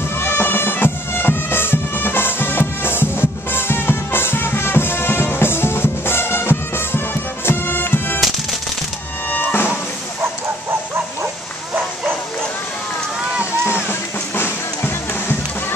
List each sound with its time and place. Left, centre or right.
0.2 s bagpipes: left
7.4 s music: left
8.2 s music: centre
9.3 s music: left
13.8 s music: left